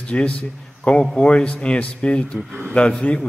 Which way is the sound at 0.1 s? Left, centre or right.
Left.